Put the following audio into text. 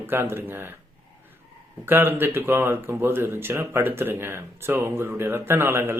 உட்காந்துருங்க. உட்கார்ந்துட்டு இருக்கும்போது இருந்துச்சுன்னா படுத்துருங்க. ஸோ உங்களுடைய ரத்த நாளங்கள்.